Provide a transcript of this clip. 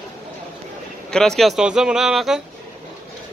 Kraskasi toza buni anaqa.